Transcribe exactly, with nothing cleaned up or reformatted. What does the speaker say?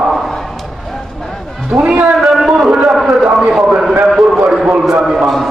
দুনিয়ায় মেম্বার হলে আপনি দামি হবেন, মেম্বার বাড়ি বলবে আমি মানুষ।